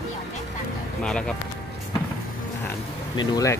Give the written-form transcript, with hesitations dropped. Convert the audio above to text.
มาแล้วครับ อาหารเมนูแรก